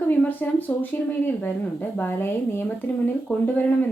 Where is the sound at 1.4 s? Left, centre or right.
Left.